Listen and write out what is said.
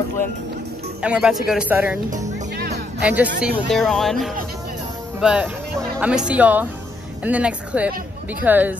Brooklyn, and we're about to go to Southern and just see what they're on. But I'm gonna see y'all in the next clip because.